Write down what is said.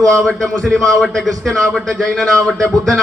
ആവട്ടെ, മുസ്ലിം ആവട്ടെ, ക്രിസ്ത്യൻ ആവട്ടെ, ജൈനനാവട്ടെ, ബുദ്ധനാവട്ടെ.